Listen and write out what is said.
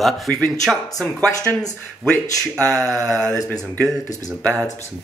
We've been chucked some questions, which there's been some good, there's been some bad, there's been some